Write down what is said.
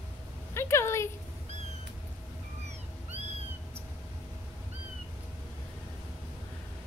Hi, Golly.